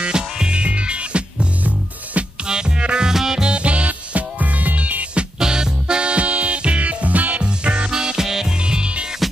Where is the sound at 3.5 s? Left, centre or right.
Right.